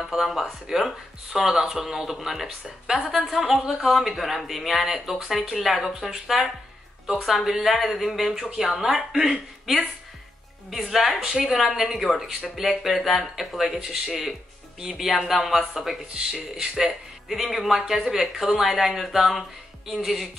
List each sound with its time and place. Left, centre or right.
0.0 s speech: centre
10.7 s speech: centre
16.1 s speech: centre
17.3 s speech: centre